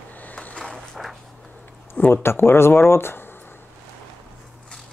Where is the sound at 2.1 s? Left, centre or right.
Left.